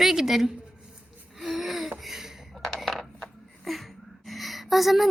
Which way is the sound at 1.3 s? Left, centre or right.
Centre.